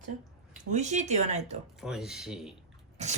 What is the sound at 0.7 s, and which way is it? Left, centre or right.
Speech, right.